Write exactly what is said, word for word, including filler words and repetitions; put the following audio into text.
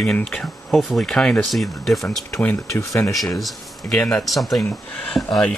You can hopefully kind of see the difference between the two finishes. Again, that's something uh, you